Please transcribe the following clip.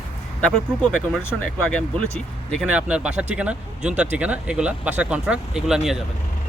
তারপর proof of accommodation, একটু আগে আমি বলেছি, যেখানে আপনার বাসার ঠিকানা, জুন্তার ঠিকানা, এগুলা বাসার কন্ট্রাক্ট, এগুলা নিয়ে যাবেন।